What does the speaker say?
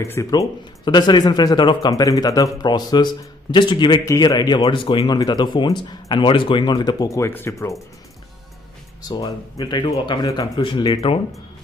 X3 Pro. So that's the reason, friends, I thought of comparing with other processors just to give a clear idea what is going on with other phones and what is going on with the Poco X3 Pro. So I will try to come to a conclusion later on.